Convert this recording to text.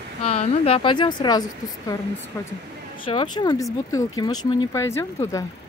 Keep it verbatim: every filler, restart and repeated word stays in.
А, ну да, пойдем сразу в ту сторону сходим. Слушай, а вообще мы без бутылки. Может, мы не пойдем туда?